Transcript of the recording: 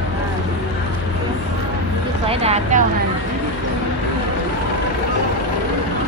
คือสายดาเจ้านั่น